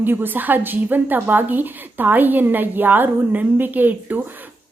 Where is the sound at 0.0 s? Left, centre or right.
Right.